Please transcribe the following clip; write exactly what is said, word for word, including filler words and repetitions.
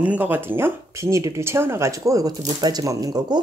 거거든요. 비닐을 채워놔 가지고 이것도 물 빠짐 없는 거고.